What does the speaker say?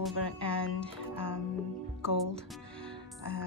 Silver and gold.